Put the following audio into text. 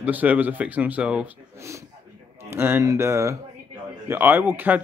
The servers are fixing themselves. And yeah, I will catch.